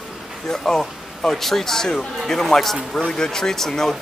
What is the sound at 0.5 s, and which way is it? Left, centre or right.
Speech, centre.